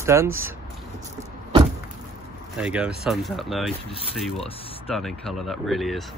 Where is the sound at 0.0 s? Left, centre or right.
Centre.